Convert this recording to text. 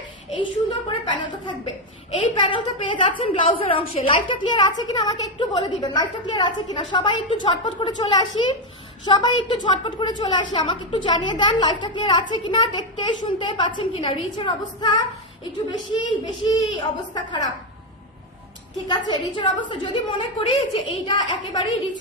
এই সুন্দর করে প্যানেলটা থাকবে। এই প্যানেলটা পেয়ে যাচ্ছেন ব্লাউজের অংশে। লাইভটা ক্লিয়ার আছে কিনা আমাকে একটু বলে দিবেন, লাইভটা ক্লিয়ার আছে কিনা। সবাই একটু ঝটপট করে চলে আসি, সবাই একটু ঝটপট করে চলে আসি, আমাকে একটু জানিয়ে দেন লাইভটা ক্লিয়ার আছে কিনা, দেখতে শুনতে পাচ্ছেন কিনা। রিচের অবস্থা একটু বেশি বেশি অবস্থা খারাপ, ঠিক আছে? রিচের অবস্থা যদি মনে করি যে এইটা একেবারেই রিচ।